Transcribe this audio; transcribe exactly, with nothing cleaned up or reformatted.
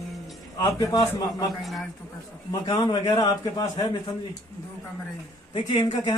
आपके पास म, म, इलाज तो कर सकते। मकान वगैरह आपके पास है मिथुन जी? दो कमरे। देखिए, इनका कहना।